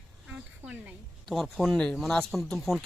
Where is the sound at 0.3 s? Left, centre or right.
Centre.